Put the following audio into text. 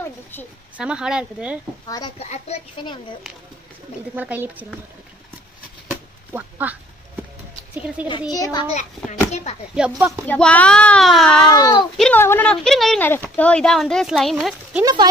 வந்துச்சு. செம ஹார்டா இருக்குது. இதுக்கு மேல கையிலே பிடிச்சிடலாம். வாப்பா, சீக்கிரம் சீக்கிரம் சீக்கிரம். எப்பா, வாவ்! இருங்க, ஒண்ணு இருங்க இருங்க. ஸோ இதான் வந்து ஸ்லைம். என்ன?